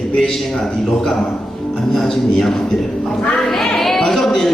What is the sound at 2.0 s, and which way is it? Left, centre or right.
Speech, centre.